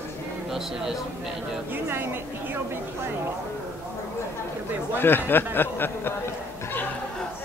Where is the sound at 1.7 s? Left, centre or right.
Right.